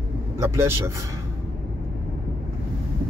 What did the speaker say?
Na Pleszew.